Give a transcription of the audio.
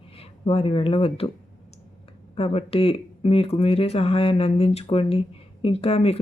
వారు వెళ్ళవద్దు. కాబట్టి మీకు మీరే సహాయాన్ని అందించుకోండి. ఇంకా మీకు.